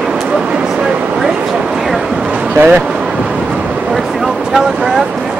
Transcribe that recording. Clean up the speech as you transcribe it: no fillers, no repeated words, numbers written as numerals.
Look inside the bridge up here. Okay. Where's the old telegraph?